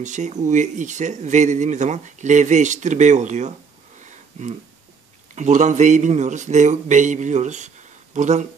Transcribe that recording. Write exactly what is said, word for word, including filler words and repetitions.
Şey U X'e Z dediğimiz zaman L Z eşittir B oluyor. Buradan Z'yi bilmiyoruz. L B'yi biliyoruz. Buradan.